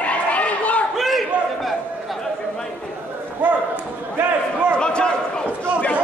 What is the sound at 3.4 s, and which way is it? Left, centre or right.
Basketball bounce, right.